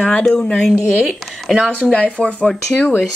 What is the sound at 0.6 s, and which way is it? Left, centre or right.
Speech, centre.